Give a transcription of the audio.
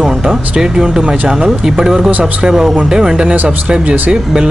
ఉంటా. Stay tune to my channel. ఇప్పటి వరకు సబ్స్క్రైబ్ అవ్వకుంటే వెంటనే సబ్స్క్రైబ్ చేసి బెల్